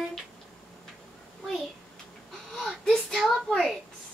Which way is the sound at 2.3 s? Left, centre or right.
Centre.